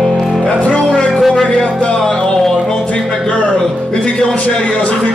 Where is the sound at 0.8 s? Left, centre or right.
Centre.